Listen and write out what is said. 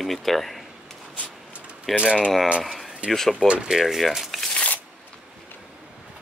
Meter. Yan ang usable area.